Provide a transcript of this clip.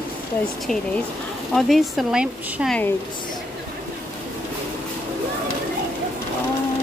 Those teddies. Oh, there's the lampshades. Oh.